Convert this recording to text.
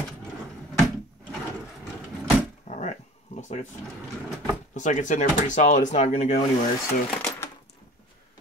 All right, looks like it's in there pretty solid. It's not going to go anywhere. So.